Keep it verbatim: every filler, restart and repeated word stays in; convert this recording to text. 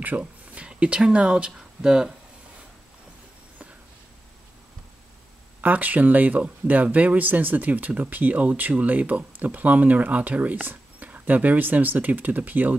Control. It turned out the oxygen level, they are very sensitive to the P O two level, the pulmonary arteries. They are very sensitive to the P O